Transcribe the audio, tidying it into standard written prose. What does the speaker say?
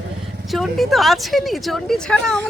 চণ্ডী তো আছেনই, চণ্ডী ছাড়া।